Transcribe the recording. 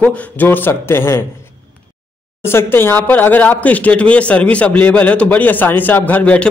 को जोड़ सकते हैं। यहाँ पर अगर आपके स्टेट में ये सर्विस अवेलेबल है तो बड़ी आसानी से आप घर बैठे।